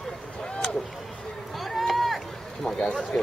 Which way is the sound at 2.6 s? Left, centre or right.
Left.